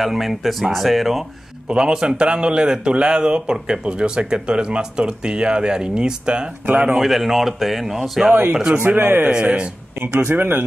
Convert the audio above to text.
Realmente sincero. Pues vamos entrándole de tu lado, porque pues yo sé que tú eres más tortilla de harinista, claro, muy, muy del norte, ¿no? Si no, inclusive en el